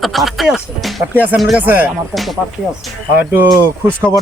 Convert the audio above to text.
Party আছে। Party আছে আপনার কাছে? আমার কাছে পার্টি আছে। আর একটু খোঁজ খবর।